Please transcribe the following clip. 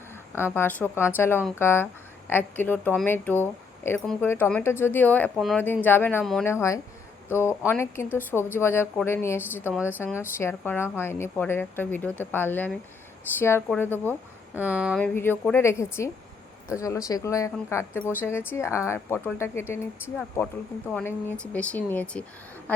500 কাঁচা লঙ্কা, 1 kilo tomato, এরকম করে। টমেটো যদিও 15 দিন যাবে না মনে হয়। তো অনেক কিন্তু সবজি বাজার করে নিয়ে এসেছি, তোমাদের সঙ্গে শেয়ার করা হয়নি। পরের একটা ভিডিওতে পারলে আমি শেয়ার করে দেবো, আমি ভিডিও করে রেখেছি। তো চলো সেগুলো এখন কাটতে বসে গেছি। আর পটলটা কেটে নিচ্ছি। আর পটল কিন্তু অনেক নিয়েছি, বেশি নিয়েছি। আর